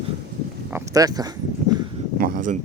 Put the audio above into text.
Аптека, магазин.